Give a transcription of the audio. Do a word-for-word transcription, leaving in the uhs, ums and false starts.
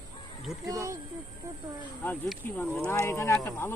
ঝুটকি। হ্যাঁ, ঝুটকি বাঁধবে না, এখানে একটা ভালো।